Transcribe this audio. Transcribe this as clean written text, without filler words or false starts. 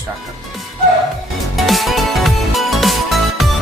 Start करते हैं।